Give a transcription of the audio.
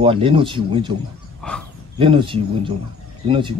ကလင်းတို့ချီဝင်ကြုံတာလင်းတို့ချီဝင်ကြုံတာလင်းတို့ချီ။